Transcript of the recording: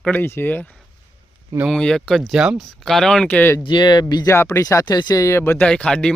લાકડી છે ને હું એક જ જામ, કારણ કે જે બીજા આપણી સાથે છે એ બધા ખાડી.